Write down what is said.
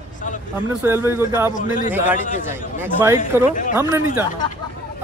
हमने सोहेल भाई को कहा आप अपने लिए गाड़ी पे जाएंगे, बाइक करो, हमने नहीं जाना।